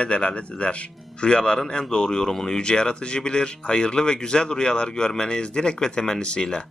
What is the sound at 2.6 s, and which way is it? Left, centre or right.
Speech, left.